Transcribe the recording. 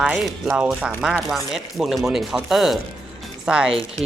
เราสามารถวางเม็ดบวก1บวก1เคาน์เตอร์ ใส่